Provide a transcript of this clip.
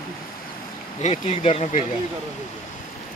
ایہہ تیکدار نے بھیجیا۔